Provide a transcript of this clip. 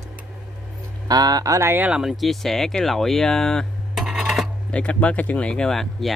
Ở đây là mình chia sẻ cái loại để cắt bớt cái chân này các bạn. Dạ.